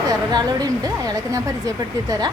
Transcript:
വേറൊരാളിവിടെ ഉണ്ട്, അയാളൊക്കെ ഞാൻ പരിചയപ്പെടുത്തി തരാം.